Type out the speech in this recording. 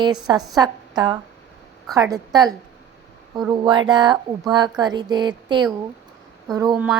સશક્ત, ખડતલ, રૂંવાડા ઊભા કરી દે તેવું.